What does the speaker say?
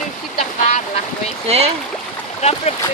Riuscita a farla questa. Sì? Proprio.